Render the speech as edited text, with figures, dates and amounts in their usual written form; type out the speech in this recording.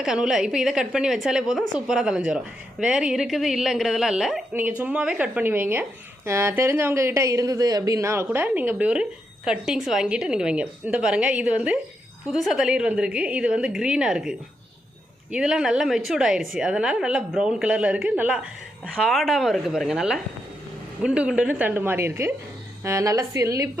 கணுவில் இப்போ இதை கட் பண்ணி வச்சாலே போதும், சூப்பராக தழைஞ்சிரும். வேறு இருக்குது இல்லைங்கிறதெல்லாம் இல்லை, நீங்கள் சும்மாவே கட் பண்ணி வைங்க. தெரிஞ்சவங்க கிட்ட இருந்தது அப்படின்னா கூட நீங்கள் இப்படி ஒரு கட்டிங்ஸ் வாங்கிட்டு நீங்கள் வைங்க. இந்த பாருங்கள், இது வந்து புதுசாக தளிர் வந்திருக்கு. இது வந்து க்ரீனாக இருக்குது. இதெல்லாம் நல்லா மெச்சூர்ட் ஆயிடுச்சு, அதனால் நல்லா ப்ரௌன் கலரில் இருக்குது, நல்லா ஹார்டாகவும் இருக்குது பாருங்கள். நல்லா குண்டு குண்டுன்னு தண்டு மாதிரி இருக்குது. நல்லா செழிப்பாக.